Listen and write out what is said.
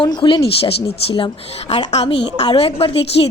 মন খুলে নিঃশ্বাস নিচ্ছিলাম। আর আমি আরও একবার দেখিয়ে।